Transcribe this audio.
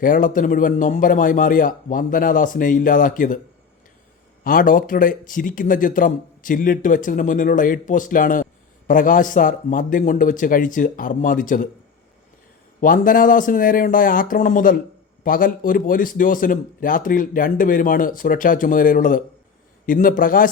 കേരളത്തിന് മുഴുവൻ നൊമ്പരമായി മാറിയ വന്ദനാദാസിനെ ഇല്ലാതാക്കിയത്. ആ ഡോക്ടറുടെ ചിരിക്കുന്ന ചിത്രം ചില്ലിട്ട് വെച്ചതിന് മുന്നിലുള്ള എയ്ഡ് പോസ്റ്റിലാണ് പ്രകാശ് സാർ മദ്യം കൊണ്ടുവച്ച് കഴിച്ച് അർമാദിച്ചത്. വന്ദനാദാസിന് നേരെയുണ്ടായ ആക്രമണം മുതൽ പകൽ ഒരു പോലീസ് ഉദ്യോഗസ്ഥനും രാത്രിയിൽ രണ്ടുപേരുമാണ് സുരക്ഷാ ചുമതലയിലുള്ളത്. ഇന്ന് പ്രകാശ്